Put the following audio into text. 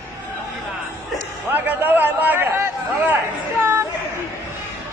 Мага, давай, Мага, давай.